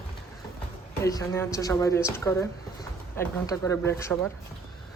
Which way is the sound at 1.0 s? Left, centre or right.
Centre.